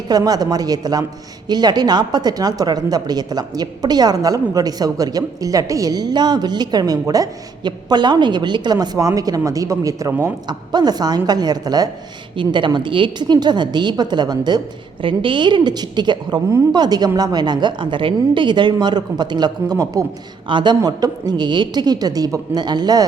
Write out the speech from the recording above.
வெள்ளிக்கிழமை அது மாதிரி ஏற்றலாம். இல்லாட்டி 48 நாள் தொடர்ந்து அப்படி ஏற்றலாம். எப்படியா இருந்தாலும் உங்களுடைய சௌகரியம். இல்லாட்டி எல்லா வெள்ளிக்கிழமையும் கூட எப்போல்லாம் நீங்கள் வெள்ளிக்கிழமை சுவாமிக்கு நம்ம தீபம் ஏற்றுறோமோ அப்போ அந்த சாயங்கால நேரத்தில் இந்த நம்ம ஏற்றுகின்ற அந்த தீபத்தில் வந்து ரெண்டே ரெண்டு சிட்டிகை, ரொம்ப அதிகம்லாம் வேணாங்க, அந்த ரெண்டு இதழ் மாதிரி இருக்கும் பார்த்தீங்களா குங்குமப்பூ, அதை மட்டும் நீங்கள் ஏற்றுகின்ற தீபம் நல்ல.